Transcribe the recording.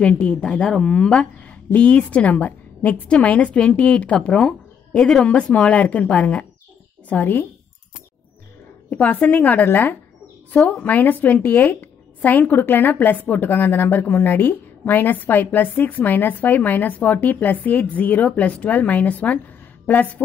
28 தான். இதான் ரொம்ப least number. Next -28க்கு அப்புறம் எது ரொம்ப ஸ்மாலாக இருக்குன்னு பாருங்கள். சாரி, இப்போ அசெண்டிங் ஆர்டரில் ஸோ -28 சைன் கொடுக்கலன்னா ப்ளஸ் போட்டுக்கோங்க அந்த நம்பருக்கு முன்னாடி. -5 +6 -5 -40 +8 0 +12 -1 +4.